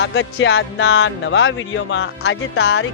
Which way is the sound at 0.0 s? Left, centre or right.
Left.